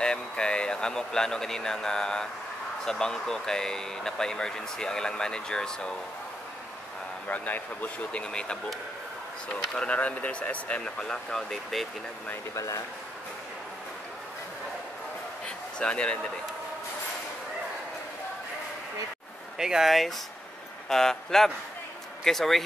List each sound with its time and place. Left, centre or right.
0.0 s speech: centre
7.2 s speech: left
8.1 s speech: centre
12.5 s speech: left
15.4 s a sound: centre
19.6 s speech: centre
20.9 s speech: centre